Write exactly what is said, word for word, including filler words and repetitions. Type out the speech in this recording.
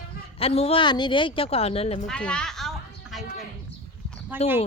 อันเมื่อวานนี่เด้เจ้าก็เอานั้นแหละเมื่อกี้ เอาให้กัน ตู้